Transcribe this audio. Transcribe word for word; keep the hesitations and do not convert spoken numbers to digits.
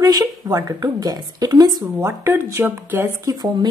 Water to gas. It means water जब gas की form में।